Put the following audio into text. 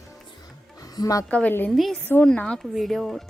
మా అక్క వెళ్ళింది. సో నాకు వీడియో.